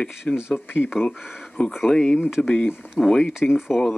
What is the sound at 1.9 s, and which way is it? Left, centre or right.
Speech, centre.